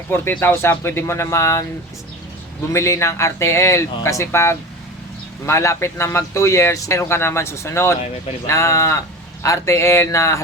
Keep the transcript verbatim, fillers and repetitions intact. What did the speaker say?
forty thousand, pwede mo naman bumili ng R T L. Oo. Kasi pag malapit na mag two years, meron ka naman susunod Ay, may panibago. Na R T L na.